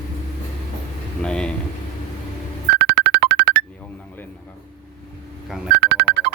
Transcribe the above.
นี่ห้องนั่งเล่นนะครับ ข้างในก็